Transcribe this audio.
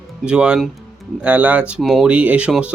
জোয়ান, এলাচ, মৌরি এই সমস্ত।